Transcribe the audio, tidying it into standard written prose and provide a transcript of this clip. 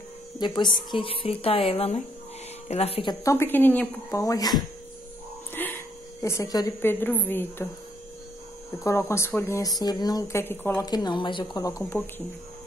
Depois que frita ela, né? Ela fica tão pequenininha pro pão. Aí. Esse aqui é o de Pedro Vitor. Eu coloco umas folhinhas assim, ele não quer que coloque não, mas eu coloco um pouquinho.